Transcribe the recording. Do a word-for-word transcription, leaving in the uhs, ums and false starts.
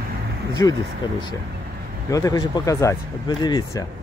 Джудіс, короче. І от я хочу показати. От ви дивіться.